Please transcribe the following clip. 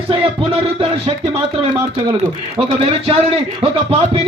యేసయ్య పునరుద్ధరణ శక్తి మాత్రమే మార్చగలదు. ఒక వ్యభిచారిని, ఒక పాపిని.